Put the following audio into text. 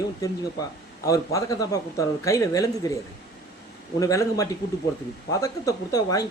தெரிஞ்சுங்கப்பா. அவர் பதக்கம் தான்ப்பா கொடுத்தாரு. அவர் கையில் விலங்கு கிடையாது. உன்னை விலங்கு மாட்டி கூட்டு போகிறதுக்கு. பதக்கத்தை கொடுத்தா வாங்கி.